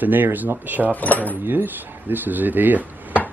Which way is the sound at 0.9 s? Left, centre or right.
Left.